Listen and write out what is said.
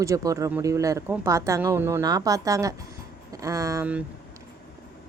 பூஜை போடுற முடிவில் இருக்கோம். பார்த்தாங்க, ஒன்று ஒன்றா பார்த்தாங்க.